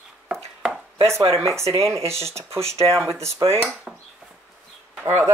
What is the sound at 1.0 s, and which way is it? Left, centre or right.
Speech, right.